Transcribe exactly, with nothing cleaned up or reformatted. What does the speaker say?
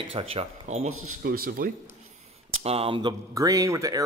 Touch up almost exclusively. Um, the green with the air.